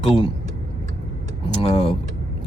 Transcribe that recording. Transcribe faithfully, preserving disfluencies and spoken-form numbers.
Е,